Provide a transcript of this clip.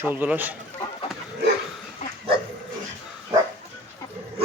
Oldular.